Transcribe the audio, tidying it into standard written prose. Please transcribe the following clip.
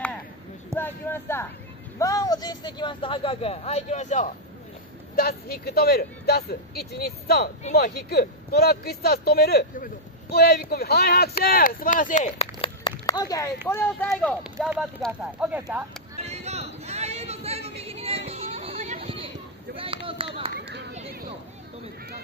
さあ来ました。満を持してきました、ハクハク。はい、行きましょう。出す、引く、止める、出す、1、2、3、うまい、引く、トラックスター止める、親指込み、はい、拍手、素晴らしい。オッケー、これを最後頑張ってください。オッケーですか。最後右にね、右に右に右に、最後相場、止める。